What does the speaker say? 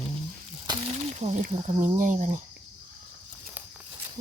พ้อเห็ดเผิ้งขมิ้นใหญ่บัดนี้